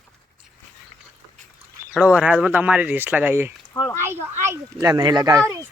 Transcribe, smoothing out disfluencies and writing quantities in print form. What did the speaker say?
હળો, વરસાદમાં તમારી રેસ લગાવીએ. આઈ ગયો, આઈ ગયો. એટલે નહીં લગાવી.